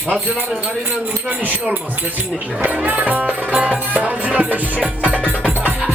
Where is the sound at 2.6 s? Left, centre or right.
Right.